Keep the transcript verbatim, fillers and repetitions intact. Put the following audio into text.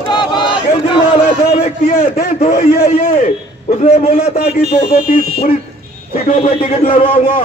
केजरीवाल ऐसा व्यक्ति है, देशद्रोही है ये। उसने बोला था कि दो सौ तीस पूरी सीटों पर टिकट लड़वाऊंगा।